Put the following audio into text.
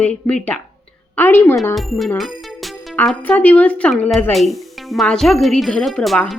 Meta आणि मनात म्हणा, आजचा दिवस चांगला जाईल, माझ्या घरी धनप्रवाह.